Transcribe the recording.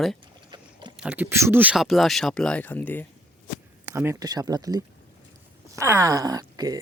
আর কি শুধু শাপলা শাপলা এখান দিয়ে। আমি একটা শাপলা তুলি। আকে।